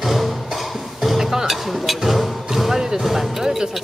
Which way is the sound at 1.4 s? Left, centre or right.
Centre.